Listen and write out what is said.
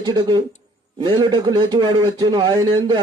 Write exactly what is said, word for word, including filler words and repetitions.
లేచుటకు మేలుటకు లేచువాడు వచ్చును. ఆయన యందు.